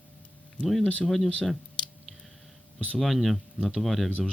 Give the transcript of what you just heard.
Ну і на сьогодні все. Посилання на товар, як завжди.